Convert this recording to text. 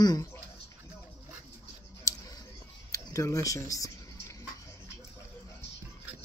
Delicious.